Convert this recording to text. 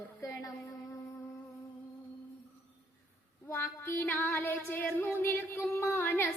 ഓർക്കണം. വാക്കിനാലെ ചേർന്നു നിൽക്കും.